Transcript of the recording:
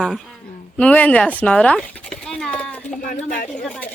నువ్వేం చేస్తున్నావురా?